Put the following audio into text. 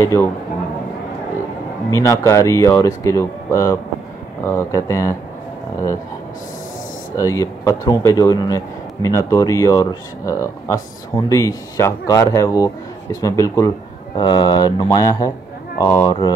जो मीनाकारी और इसके जो कहते हैं ये पत्थरों पे जो इन्होंने मीनातोरी और हुनरी शाहकार है वो इसमें बिल्कुल नुमाया है। और।